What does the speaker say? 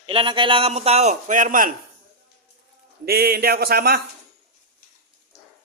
Ilan ang kailangan mo tao, Kuya Arman? Hindi ako kasama?